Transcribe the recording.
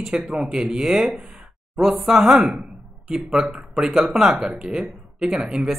क्षेत्रों के लिए प्रोत्साहन की परिकल्पना करके, ठीक है ना,